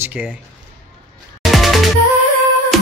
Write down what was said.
के।